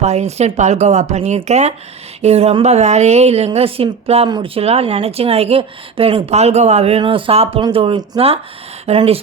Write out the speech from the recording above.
Instant palkova பண்ணியிருக்கேன். இது ரொம்ப வேலையே இல்லைங்க, சிம்பிளாக முடிச்சிடலாம். நினச்சி நாளைக்கு இப்போ எனக்கு பால்கோவா வேணும் சாப்பிடணும்னு தோணுச்சுன்னா 2.